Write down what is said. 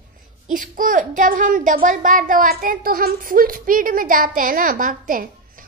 इसको जब हम डबल बार दबाते हैं तो हम फुल स्पीड में जाते हैं ना, भागते हैं।